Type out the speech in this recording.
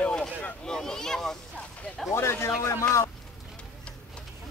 Poređe ove malo.